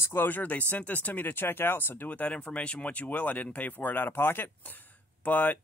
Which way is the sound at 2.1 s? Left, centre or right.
Left.